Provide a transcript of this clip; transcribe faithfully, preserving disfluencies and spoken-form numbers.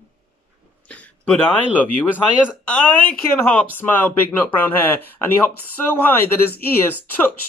But I love you as high as I can hop, smiled Big Nutbrown Hare, and he hopped so high that his ears touched.